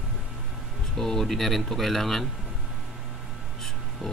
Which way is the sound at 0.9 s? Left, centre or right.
Centre.